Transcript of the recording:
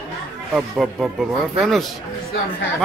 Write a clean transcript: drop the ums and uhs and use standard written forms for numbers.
Ab, ab, ab, ab, Fenus.